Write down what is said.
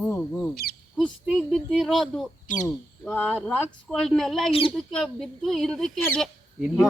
ಕುಸ್ತಿಗೆ ಬಿದ್ದಿರೋದು. ಆ ರಾಕ್ಸ್ಗಳನ್ನೆಲ್ಲ ಹಿಂದಕ್ಕೆ ಬಿದ್ದು ಹಿಂದಕ್ಕೆ. ಇಲ್ಲಿ.